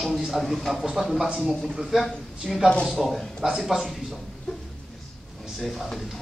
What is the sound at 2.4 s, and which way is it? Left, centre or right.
A man's voice, centre.